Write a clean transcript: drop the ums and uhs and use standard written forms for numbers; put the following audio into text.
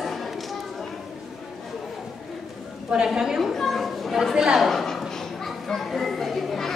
Por acá, mi amor. Por este lado.